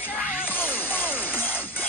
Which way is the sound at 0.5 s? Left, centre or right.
Left.